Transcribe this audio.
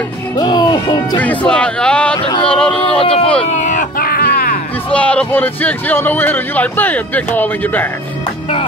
No, you slide. Ah, no, the foot. You slide up on the chick, she don't know where to. You like, bam, dick all in your back.